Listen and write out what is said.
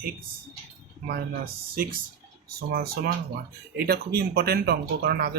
X minus 6 সমান সমান 1। এটা খুবই ইম্পর্টেন্ট অঙ্ক, কারণ আগের।